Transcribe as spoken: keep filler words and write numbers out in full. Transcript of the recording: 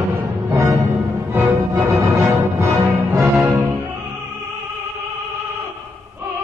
(no speech)